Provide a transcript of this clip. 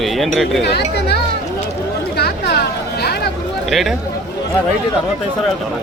ಏನು ರೇಟ್ ರೀ ಇದು? ರೇಟ್? ರೈಟ್ ಇದು 65,000 ಹೇಳ್ತಾರೆ.